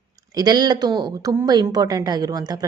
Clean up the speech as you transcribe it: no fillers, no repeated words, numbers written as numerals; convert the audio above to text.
ಇದೆಲ್ಲ ತುಂಬ ಇಂಪಾರ್ಟೆಂಟ್ ಆಗಿರುವಂಥ.